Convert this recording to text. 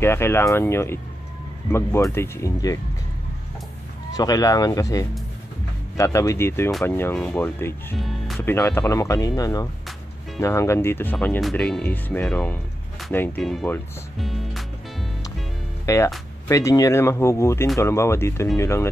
Kaya kailangan nyo mag-voltage inject. So kailangan kasi tatawid dito yung kanyang voltage. So pinakita ko naman kanina, no, na hanggang dito sa kanyang drain is merong 19 volts. Kaya pwede nyo rin naman hugutin to. Halimbawa dito nyo lang.